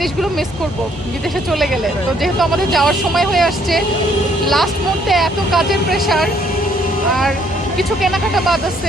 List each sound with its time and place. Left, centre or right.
0.0 s speech: centre
1.5 s speech: centre
7.8 s speech: centre